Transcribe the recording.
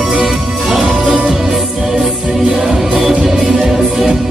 A to serce ja po tebi ne.